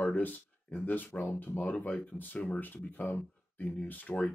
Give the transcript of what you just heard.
Artists in this realm to motivate consumers to become the new storyteller.